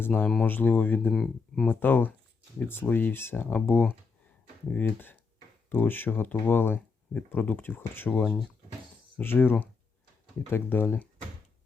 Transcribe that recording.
Знаю, можливо, від метал відслоївся або від того, що готували, від продуктів харчування, жиру і так далі.